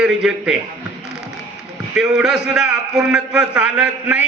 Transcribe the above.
Reject आहे. तेवढं सुद्धा अपूर्णत्व चालत नाही.